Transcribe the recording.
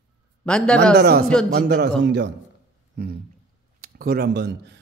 만다라 성전 만다라 성전. 그걸 한번.